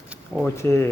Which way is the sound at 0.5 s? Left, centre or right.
Centre.